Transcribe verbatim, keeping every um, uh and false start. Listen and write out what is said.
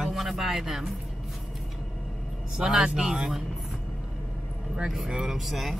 I want to buy them. Well, not these nine. Ones. Regular. You feel what I'm saying?